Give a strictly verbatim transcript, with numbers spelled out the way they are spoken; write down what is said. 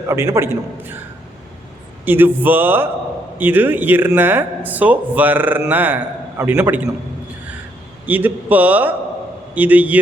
அப்படின்னு படிக்கணும். இது வ, இது இர்ண, ஸோ வர்ண அப்படின்னு படிக்கணும். இது ப, இது.